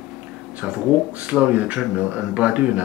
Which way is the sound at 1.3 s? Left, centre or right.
Right.